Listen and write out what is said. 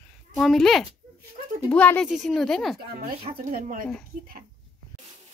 मम्मीले बुवाले चाहिँ चिन्नु हुँदैन? आमालाई थाहा छैन, झन् मलाई त के थाहा।